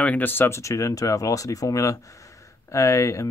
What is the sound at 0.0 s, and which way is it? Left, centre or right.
Speech, left.